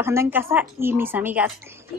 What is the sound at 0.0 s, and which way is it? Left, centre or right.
A woman's voice, centre.